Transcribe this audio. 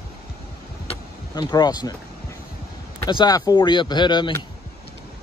I'm crossing it. That's I-40 up ahead of me.